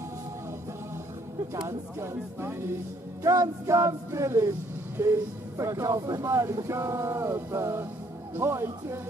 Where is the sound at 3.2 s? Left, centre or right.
Right.